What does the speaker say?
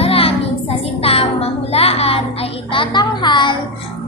Maraming salitang mahulaan ay itatanghal.